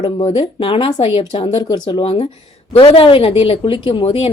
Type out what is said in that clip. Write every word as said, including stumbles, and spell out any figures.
போது நானா சாஹேப் சாந்தோர்கர் சொல்லுவாங்க, கோதாவரி நதியில் குளிக்கும் போது.